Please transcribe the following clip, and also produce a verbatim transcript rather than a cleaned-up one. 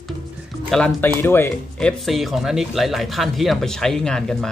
การันตีด้วย เอฟ ซี ของนานิกหลายๆท่านที่นำไปใช้งานกันมา